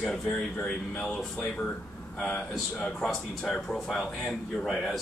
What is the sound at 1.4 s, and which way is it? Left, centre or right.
Speech, centre.